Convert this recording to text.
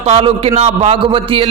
ತಾಲೂಕಿನ ಭಾಗವತಿಯಲ್ಲಿ.